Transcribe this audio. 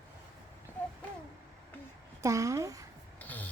จ๋า